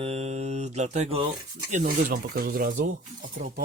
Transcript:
Dlatego jedną rzecz Wam pokażę od razu. A propos.